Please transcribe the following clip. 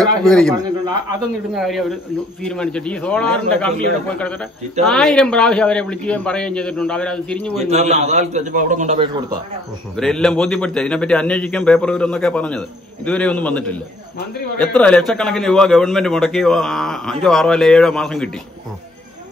പറഞ്ഞിട്ടുണ്ട്. അതൊന്നും ഇടുന്ന കാര്യം അവർ തീരുമാനിച്ചിട്ട് ഈ സോളാറിന്റെ കമ്പി ഇവിടെ പോയി കിടന്നിട്ട് 1000 പ്രാവശ്യം അവരെ വിളിക്കുകയും പറയുകയും ചെയ്തിട്ടുണ്ട്. അവരത് തിരിഞ്ഞു പോയി. അദാലത്ത് വെച്ചപ്പോൾ അവിടെ കൊണ്ട് അപേക്ഷ കൊടുത്താ ഇവരെല്ലാം ബോധ്യപ്പെടുത്തി ഇതിനെപ്പറ്റി അന്വേഷിക്കാൻ പേപ്പർ വരുമെന്നൊക്കെ പറഞ്ഞത്. ഇതുവരെ ഒന്നും വന്നിട്ടില്ല. എത്ര ലക്ഷക്കണക്കിന് രൂപ ഗവൺമെന്റ് മുടക്കി 5 6 അല്ലെ 7 മാസം കിട്ടി.